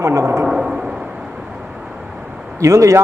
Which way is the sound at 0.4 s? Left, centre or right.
Centre.